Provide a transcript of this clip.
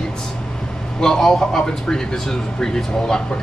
Well, all ovens preheat. This is preheats a whole lot quicker.